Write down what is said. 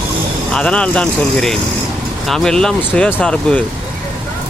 அதனால் தான் சொல்கிறேன், நாம் எல்லாம் சுயசார்பு.